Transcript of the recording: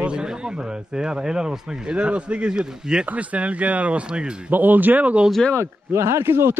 Yok onda be. Seyyar el arabasına geziyor. El arabasında geziyordum. 70 senelik el arabasına geziyor. Bak Olcay'a bak, Olcay'a bak. Ulan herkes.